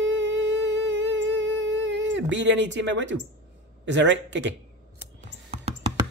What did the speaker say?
Beat any team I went to. Is that right? KK.